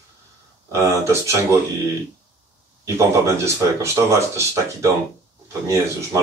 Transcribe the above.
Te sprzęgło i pompa będzie swoje kosztować. Też taki dom to nie jest już